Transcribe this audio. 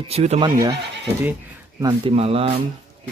Teman ya. Jadi nanti malam.